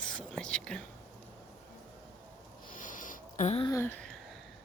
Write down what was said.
Сонечко. Ах.